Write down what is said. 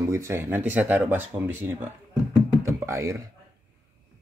Begitu saya. Nanti saya taruh baskom di sini, Pak. Tempat air.